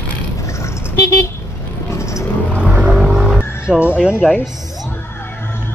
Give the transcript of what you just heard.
So, ayun guys.